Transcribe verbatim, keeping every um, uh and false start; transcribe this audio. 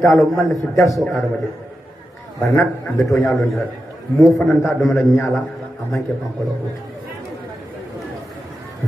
Talo malle fi darso ka adama de bari nak mbe toña londiral mo fananta domala ñala a manke banko la ko.